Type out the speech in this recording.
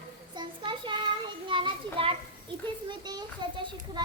संस्कार शाळा आहे ज्ञानाची लाट, इथेच मिळते यशाच्या शिखरात.